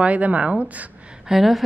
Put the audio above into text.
Try them out. I don't know if